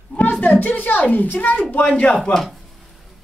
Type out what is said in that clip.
Master, chilishani chinali bwanji apa?